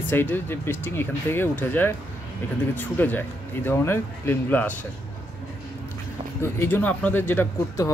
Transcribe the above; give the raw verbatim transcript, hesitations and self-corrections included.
সাইডের যে পেস্টিং এখান থেকে উঠে যায়, এখান থেকে ছুটে যায়, এই ধরনের ক্লেমগুলো আসে। তো এই জন্য আপনাদের যেটা করতে হবে।